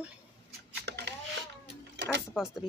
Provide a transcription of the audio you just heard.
I'm supposed to be.